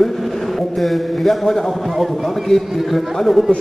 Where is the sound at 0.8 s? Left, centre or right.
Centre.